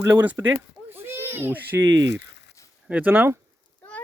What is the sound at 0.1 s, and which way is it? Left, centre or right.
Speech, right.